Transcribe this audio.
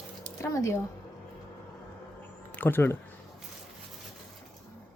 ഇത്ര മതിയോ? കുറച്ചുകൂടെ.